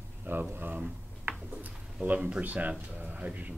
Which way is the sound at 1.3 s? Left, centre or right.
Right.